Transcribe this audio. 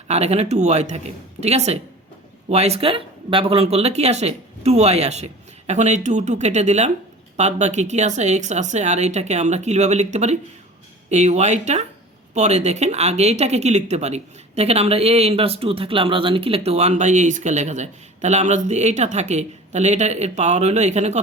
আর এখানে two Y থাকে, ঠিক আছে? ওয়াই স্কোয়ার ব্যবকলন করলে কি আসে? টু ওয়াই আসে। এখন এই টু টু কেটে দিলাম, বাদ বাকি কী আছে? এক্স আছে। আর এইটাকে আমরা কীভাবে লিখতে পারি? এই ওয়াইটা পরে দেখেন, আগে এইটাকে কি লিখতে পারি? দেখেন, আমরা A inverse two থাকলে আমরা জানি কি লিখতে, one by A square লেখা যায়। তাহলে আমরা যদি এইটা থাকে, তাহলে এটা এর পাওয়ার হইলো এখানে কত?